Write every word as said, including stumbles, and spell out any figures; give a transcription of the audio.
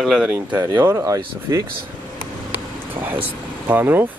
Leather interior, Isofix, to has panroof.